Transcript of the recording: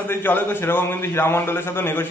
সাথেই চলে, তো সেরকম কিন্তু হীরা মণ্ডলের সাথে।